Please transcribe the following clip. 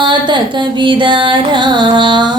కవిదారా.